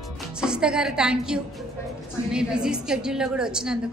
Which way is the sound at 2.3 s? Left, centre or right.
Centre.